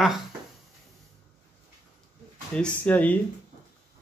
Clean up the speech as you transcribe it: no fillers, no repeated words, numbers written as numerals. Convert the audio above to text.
Esse aí.